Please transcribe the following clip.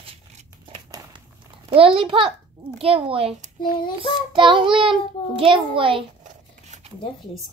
Lillipup, giveaway. Stoutland, giveaway. Definitely.